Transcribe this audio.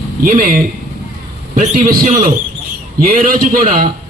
ఈమె ప్రతి విషయంలో ఏ రోజు కూడా.